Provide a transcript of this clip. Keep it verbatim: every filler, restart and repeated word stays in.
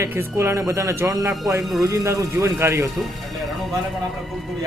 ખિસકોલાને બધાને ચણ નાખવા એમનું રોજિંદાનું જીવન કાર્ય હતું. એટલે રણુભાને પણ આપણે ખૂબ ખૂબ.